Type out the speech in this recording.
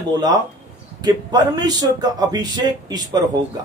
बोला कि परमेश्वर का अभिषेक इस पर होगा।